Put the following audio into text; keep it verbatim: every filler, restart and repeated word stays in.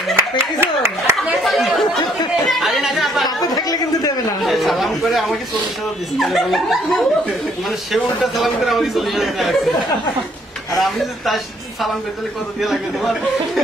পেয়ে গেছো? কাপে থাকলে কিন্তু দেবে না। সালাম করে আমাকে চল্লিশ হাজার দিচ্ছে, মানে সে উল্টা সালাম করে আমাকে চল্লিশ হাজার দেওয়া লাগছে, আর আমি যদি তার সাথে সালাম করে তাহলে কত দিয়ে লাগবে তোমার?